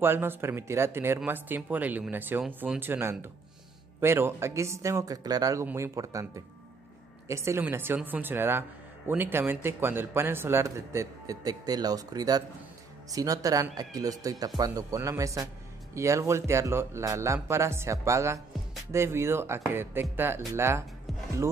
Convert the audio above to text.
Cual nos permitirá tener más tiempo la iluminación funcionando. Pero aquí sí tengo que aclarar algo muy importante. Esta iluminación funcionará únicamente cuando el panel solar detecte la oscuridad. Si notarán, aquí lo estoy tapando con la mesa y al voltearlo la lámpara se apaga debido a que detecta la luz.